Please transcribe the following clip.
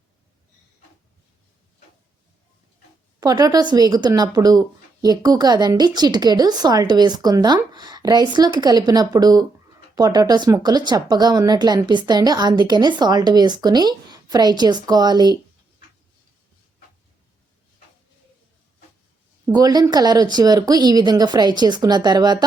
Potatoes వేగుతున్నప్పుడు ఎక్కువ కాదండి, చిటికెడు సాల్ట్ వేసుకుందాం. రైస్లోకి కలిపినప్పుడు పొటాటోస్ ముక్కలు చప్పగా ఉన్నట్లు అనిపిస్తాయండి, అందుకనే సాల్ట్ వేసుకుని ఫ్రై చేసుకోవాలి. గోల్డెన్ కలర్ వచ్చే వరకు ఈ విధంగా ఫ్రై చేసుకున్న తర్వాత